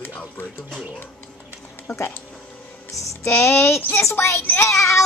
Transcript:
The outbreak of war. Okay. Stay this way now!